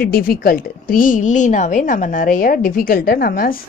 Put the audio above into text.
Difficult. Tree இல்லைனாவே நம்ம நிறைய டிஃபிகல்ட்டை நம்ம.